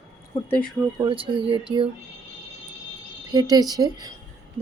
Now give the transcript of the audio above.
ফুটতে শুরু করেছে, এটিও ফেটেছে।